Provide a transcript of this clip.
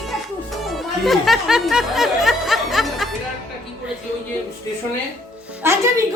ফেরারটা কি করেছি ওই যে স্টেশনে। আচ্ছা।